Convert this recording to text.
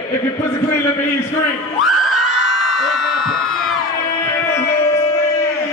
If your pussy clean, let me hear you scream.